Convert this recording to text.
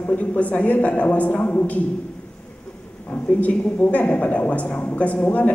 Jumpa saya tak dakwah serang, rugi. Ha, pencen kubur kan dapat dakwah serang. Bukan semua orang nak.